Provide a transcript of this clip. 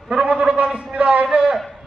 들어보도록 하겠습니다. 어제.